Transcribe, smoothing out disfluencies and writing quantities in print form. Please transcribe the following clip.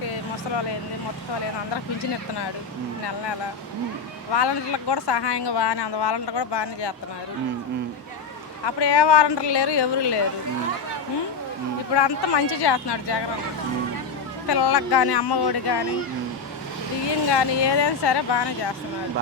ముసలోళ్ళైంది, ముత్తలేంది, అందరికి పింఛన్ ఇస్తున్నాడు నెల నెల. వాలంటీర్లకు కూడా సహాయంగా బాగానే ఉంది, వాలంటీర్ కూడా బాగానే చేస్తున్నారు. అప్పుడు ఏ వాలంటీర్లు లేరు, ఎవరు లేరు. ఇప్పుడు అంత మంచి చేస్తున్నాడు జగన్ అన్న. పిల్లలకు కానీ, అమ్మ ఒడి కానీ, బియ్యం కానీ ఏదైనా సరే బాగానే చేస్తున్నారు.